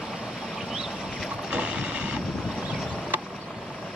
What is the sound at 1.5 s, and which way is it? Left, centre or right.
Vehicle, right.